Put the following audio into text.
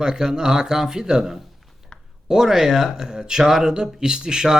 Bakanı Hakan Fidan'ın oraya çağrılıp istişare